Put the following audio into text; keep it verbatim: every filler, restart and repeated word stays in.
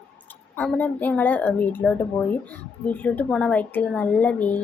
അങ്ങനെ ഞങ്ങൾ വീട്ടിലോട്ട് പോയി. വീട്ടിലോട്ട് പോണ വഴിക്കിൽ നല്ല വെയിൽ.